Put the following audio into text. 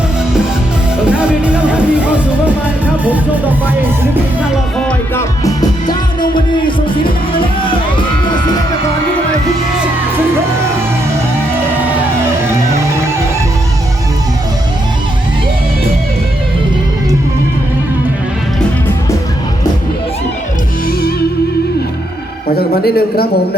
สุดท้ายปีนี้ครับให้มีความสุขมากมายครับผมช่วงต่อไปศิลปินท่านรอคอยกับเจ้านงมณีส่งเสียงดังเลย เสียงไปก่อนที่ไปพรุ่งนี้สวัสดีครับ ขอเชิญมานิดนึงครับผม.